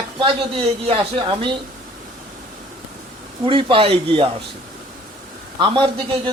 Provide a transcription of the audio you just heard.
এক পা যদি এগিয়ে আসে, আমি 20 পা এগিয়ে আসি। আমার দিকে।